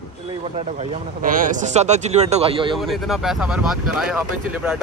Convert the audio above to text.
Chilli potato खाई हमने, सदा चिल्ली पटाटो खाई हमने। इतना पैसा बर्बाद करा है यहाँ पे चिल्ली पटाटो।